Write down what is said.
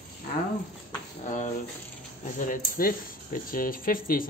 Now, I'll measure it this, which is 50